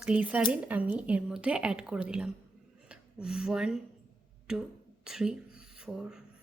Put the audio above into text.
Glycerine আমি এর মধ্যে অ্যাড করে দিলাম। 1 2 3 4।